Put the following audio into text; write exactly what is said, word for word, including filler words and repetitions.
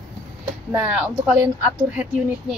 Nah, untuk kalian atur head unitnya.